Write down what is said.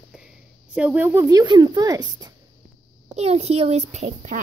So we'll review him first. And here is Pickpack.